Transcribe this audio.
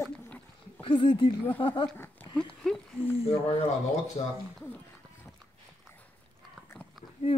Cosa ti fa? Devo fare la doccia.